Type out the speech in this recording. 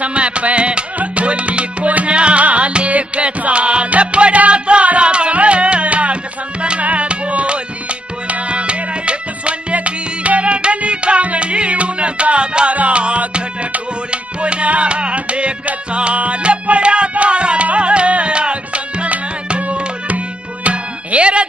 समय पे बोली कोन्या, लेके चाल पड़ा तारा आग संतन खोली कोन्या। एक सोने की मिली कांगली उन दादा राखट टोली कोन्या, लेके चाल पड़ा तारा आग संतन खोली कोन्या। हेर।